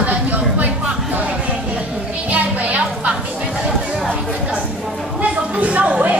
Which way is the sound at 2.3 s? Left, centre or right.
Right.